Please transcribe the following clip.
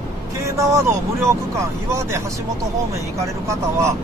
京奈和道無料区間岩出橋本方面行かれる方は、